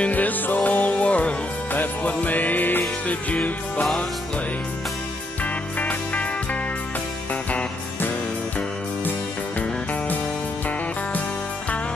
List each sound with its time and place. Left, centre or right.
0.0 s music: left
5.4 s music: left